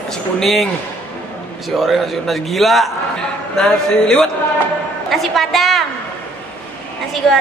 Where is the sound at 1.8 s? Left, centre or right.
Centre.